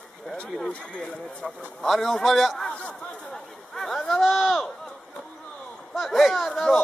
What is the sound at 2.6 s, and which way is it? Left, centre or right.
Speech, left.